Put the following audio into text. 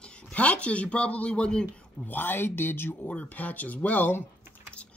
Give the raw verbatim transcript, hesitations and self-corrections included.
Patches, you're probably wondering, why did you order patches? Well,